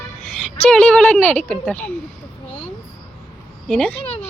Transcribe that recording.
ಚಳಿ ಒಳಗೆ ನಡಿಕೊಂತಾಳೆ. ಏನು?